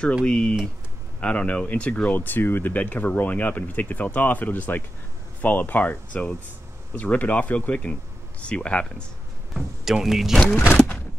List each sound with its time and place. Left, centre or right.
0.2 s speech: centre
2.1 s speech: left; by 9.0 s centre
9.5 s speech: centre